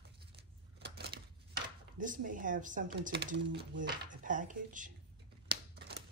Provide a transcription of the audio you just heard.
This may have something to do with a package.